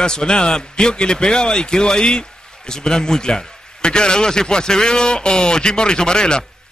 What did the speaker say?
Nada, vio que le pegaba y quedó ahí. Es un penal muy claro. Me queda la duda si fue Acevedo o Jim Morrison Varela.